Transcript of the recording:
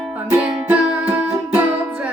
Pamiętam dobrze.